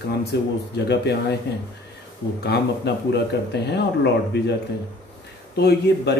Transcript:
काम से वो उस जगह पे आए हैं वो काम अपना पूरा करते हैं और लौट भी जाते हैं। तो ये।